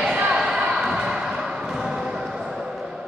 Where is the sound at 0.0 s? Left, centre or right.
Centre.